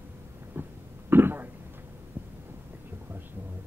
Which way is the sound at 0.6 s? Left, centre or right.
Right.